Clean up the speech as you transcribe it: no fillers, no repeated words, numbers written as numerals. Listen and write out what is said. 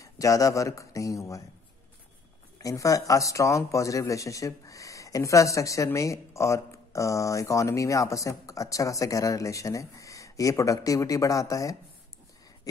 ज़्यादा वर्क नहीं हुआ है। Infra a strong positive relationship, infrastructure में और इकोनॉमी में आपस में अच्छा खासा गहरा रिलेशन है। ये प्रोडक्टिविटी बढ़ाता है।